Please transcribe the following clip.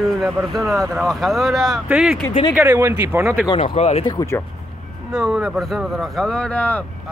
Una persona trabajadora. Tenés cara de buen tipo, no te conozco, dale, te escucho. No, una persona trabajadora.